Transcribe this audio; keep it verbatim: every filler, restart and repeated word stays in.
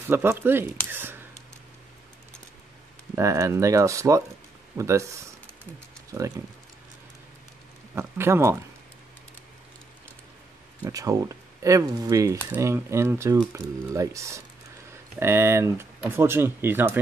Flip up these. And they got a slot with this, so they can. Oh, come on. Let's hold everything into place. And unfortunately, he's not finished.